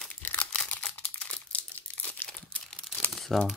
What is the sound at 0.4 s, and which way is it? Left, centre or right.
Crumpling, left.